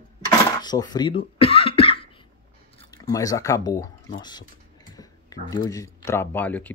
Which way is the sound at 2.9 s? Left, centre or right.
Centre.